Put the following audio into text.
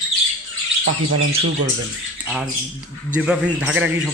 পাখি পালন শুরু করবেন। আর জেব্রা ফিঞ্চ ঢাকে রাখি।